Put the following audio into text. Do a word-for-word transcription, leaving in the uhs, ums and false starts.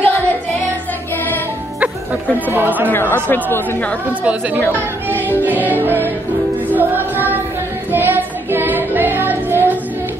Gonna dance again. Our principal is in here. Our principal is in here. Our principal is in here. So I'm not gonna dance again. May I dance?